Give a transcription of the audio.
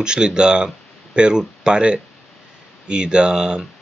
Odlučili da peru pare i da